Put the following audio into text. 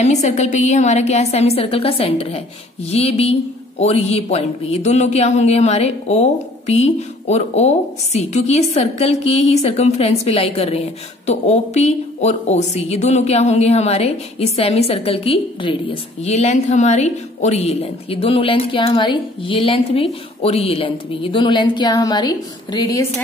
Semi circle पे ये हमारा क्या है, सेमी सर्कल का सेंटर है। ये भी और ये पॉइंट भी, ये दोनों क्या होंगे हमारे OP और OC, क्योंकि ये सर्कल के ही सर्कमफ्रेंस पे लाई कर रहे हैं, तो OP और OC ये दोनों क्या होंगे हमारे इस सेमी सर्कल की रेडियस। ये लेंथ हमारी और ये लेंथ, ये दोनों लेंथ क्या हमारी, ये लेंथ भी और ये लेंथ भी, ये दोनों लेंथ क्या हमारी रेडियस है।